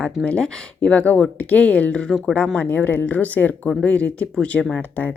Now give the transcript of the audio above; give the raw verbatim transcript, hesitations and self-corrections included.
ಆದಮೇಲೆ ಇವಾಗ ಒಟ್ಟಿಗೆ ಎಲ್ಲರೂ ಕೂಡ ಮನೆಯವರೆಲ್ಲರೂ ಸೇರಿಕೊಂಡು ಈ ರೀತಿ ಪೂಜೆ ಮಾಡ್ತಾ.